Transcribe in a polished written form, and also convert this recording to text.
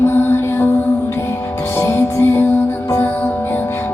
말야 우리 다시 태어난다면.